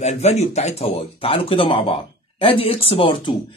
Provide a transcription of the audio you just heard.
ال value بتاعتها y. تعالوا كده مع بعض، ادي x power 2.